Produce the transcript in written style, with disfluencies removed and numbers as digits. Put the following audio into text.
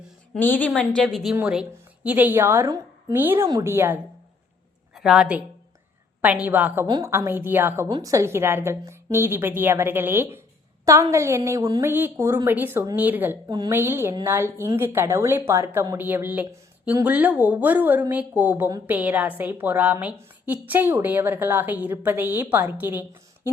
நீதிமன்ற விதிமுறை. இதை யாரும் மீற முடியாது. ராதை பணிவாகவும் அமைதியாகவும் சொல்கிறார்கள். நீதிபதி அவர்களே, தாங்கள் என்னை உண்மையை கூறும்படி சொன்னீர்கள். உண்மையில் என்னால் இங்கு கடவுளை பார்க்க முடியவில்லை. இங்குள்ள ஒவ்வொருவருமே கோபம், பேராசை, பொறாமை, இச்சை உடையவர்களாக இருப்பதையே பார்க்கிறேன்.